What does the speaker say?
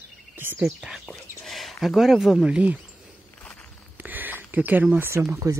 Que espetáculo. Agora vamos ali, que eu quero mostrar uma coisa.